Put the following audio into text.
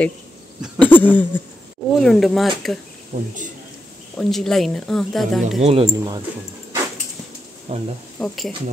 ಓಲುಂಡು mark? ಒಂಜಿ. ಒಂಜಿ line ದಾದ? ಮೂಲ ಒಂಜಿ ಮಾರ್ಕ್ ಉಂಡು. ಓಕೆ.